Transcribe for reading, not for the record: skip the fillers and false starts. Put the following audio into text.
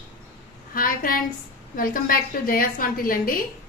Hi friends, welcome back to Jaya's Vantillu అండి.